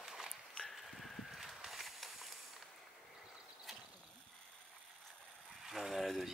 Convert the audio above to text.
Là on a la deuxième.